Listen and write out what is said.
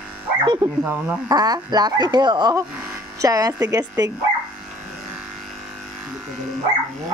Lucky sa una. Ha? Lucky, oo. Siya nga astig-astig.